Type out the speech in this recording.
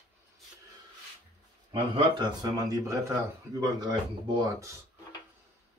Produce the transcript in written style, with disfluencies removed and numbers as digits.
Man hört das, wenn man die Bretter übergreifend bohrt.